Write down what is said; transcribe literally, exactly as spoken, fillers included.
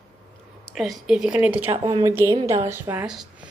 If you can read the chat, one more game, that was fast.